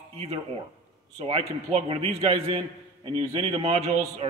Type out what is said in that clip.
either or. So I can plug one of these guys in and use any of the modules or